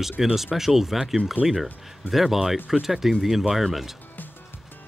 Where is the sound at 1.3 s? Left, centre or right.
Right.